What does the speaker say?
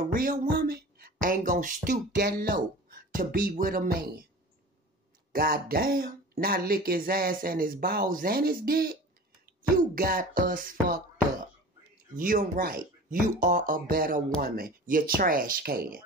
A real woman ain't gonna stoop that low to be with a man. God damn, not lick his ass and his balls and his dick. You got us fucked up. You're right. You are a better woman. You trash can.